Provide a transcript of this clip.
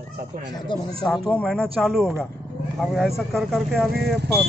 सातवां महीना चालू होगा। अब ऐसा कर करके अभी।